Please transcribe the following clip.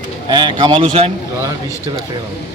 হ্যাঁ, কামাল হোসেন।